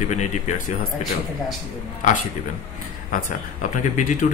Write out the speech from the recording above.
দিবেন এই DPRC hospital? 100 থেকে 80 দেবেন। 80 দিবেন। আচ্ছা, আপনাকে বিডি।